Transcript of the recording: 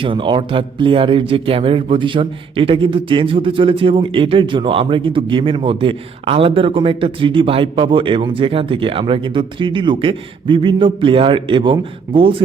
অর্থাৎ প্লেয়ারের যে ক্যামেরার পজিশন, এটা কিন্তু চেঞ্জ হতে চলেছে এবং এটার জন্য আমরা কিন্তু গেমের মধ্যে আলাদা রকম একটা 3D vibe পাবো এবং যেখান থেকে আমরা কিন্তু 3D লুকে বিভিন্ন প্লেয়ার এবং গোল।